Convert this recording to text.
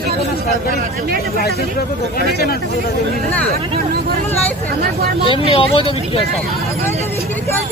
এমনি অবৈধ বিক্রি হয় সব।